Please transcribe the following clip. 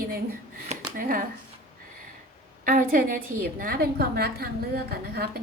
หนึ่ง นะคะ alternative นะ เป็นความรักทางเลือกอะนะคะเป็น